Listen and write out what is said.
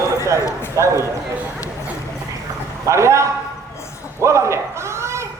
चाय भैया. बागल्या, हो बागल्या.